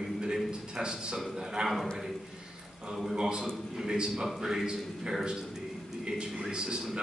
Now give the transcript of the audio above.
We've been able to test some of that out already. We've also made some upgrades and repairs to the HVA system.